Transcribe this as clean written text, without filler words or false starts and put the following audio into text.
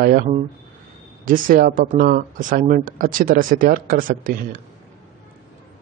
आया हूँ, जिससे आप अपना असाइनमेंट अच्छी तरह से तैयार कर सकते हैं।